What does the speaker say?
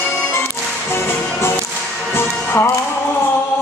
(no speech)